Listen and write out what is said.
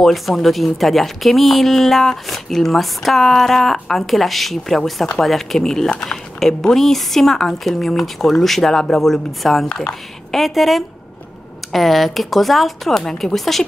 Ho il fondotinta di Alchemilla, il mascara, anche la cipria, questa qua di Alchemilla è buonissima, anche il mio mitico lucida labbra volumizzante Etere. Che cos'altro? Vabbè, anche questa cipria.